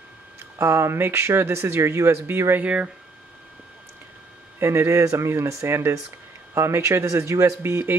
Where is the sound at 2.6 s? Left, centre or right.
Right.